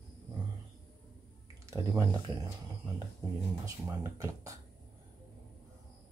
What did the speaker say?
Tadi mandek ya, mandek begini langsung mandek klek.